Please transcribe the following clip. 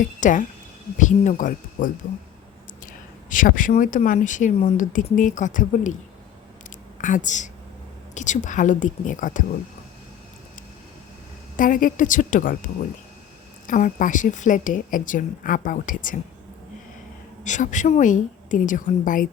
একটা ভিন্ন গল্প বলবো। সবসময় তো মানুষের মন্দ দিক নিয়ে কথা বলি, আজ কিছু ভালো দিক নিয়ে কথা বলবো। তার আগে একটা ছোট্ট গল্প বলি। আমার পাশের ফ্ল্যাটে একজন আপা উঠেছেন। সবসময়ই তিনি যখন বাড়িতে